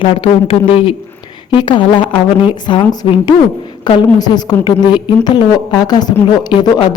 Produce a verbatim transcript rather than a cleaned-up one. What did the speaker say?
మాట్లాడుతూ ఉంటుంది. ఇక అలా అవని సాంగ్స్ వింటూ కళ్ళు మూసేసుకుంటుంది. ఇంతలో ఆకాశంలో ఏదో.